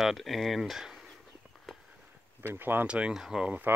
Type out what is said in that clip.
And I've been planting, well, my